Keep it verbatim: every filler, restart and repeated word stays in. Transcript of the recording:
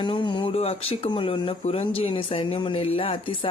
మూడు అక్షికములున్న పురంజయుని సైన్యమునెల్లా అతి.